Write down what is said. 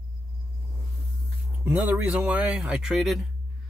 Another reason why I traded.